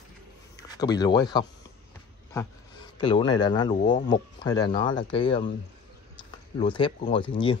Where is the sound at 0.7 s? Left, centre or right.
Centre.